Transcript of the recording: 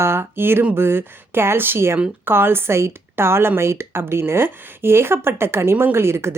இரும்பு, calcium, calcite, dolomite அப்படின்னு ஏகப்பட்ட கனிமங்கள் இருக்குது.